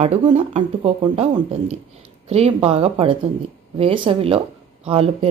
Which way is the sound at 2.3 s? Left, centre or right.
Right.